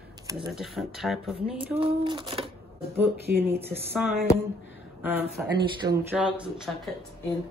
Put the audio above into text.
There's a different type of needle. The book you need to sign for any strong drugs, which I kept in.